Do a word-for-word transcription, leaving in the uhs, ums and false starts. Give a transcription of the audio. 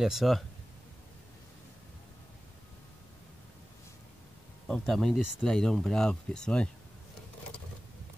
Olha só. Olha o tamanho desse trairão bravo, pessoal.